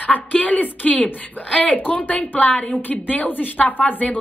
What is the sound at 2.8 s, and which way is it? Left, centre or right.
A woman's voice, left.